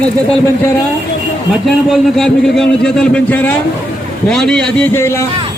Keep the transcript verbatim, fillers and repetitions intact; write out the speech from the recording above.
జీతాలు పెంచారా? మధ్యాహ్న భోజన కార్మికులకి ఏమైనా జీతాలు పెంచారా? పోనీ అది చేయలా.